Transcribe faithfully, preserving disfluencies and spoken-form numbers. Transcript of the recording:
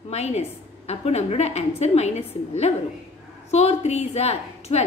Minus. அப்போ நம்மளோட answer minus சிம்பிளில் வரும். Four three are twelve.